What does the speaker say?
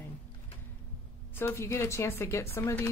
So if you get a chance to get some of these.